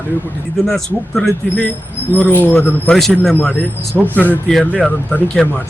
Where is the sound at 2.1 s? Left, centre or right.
Left.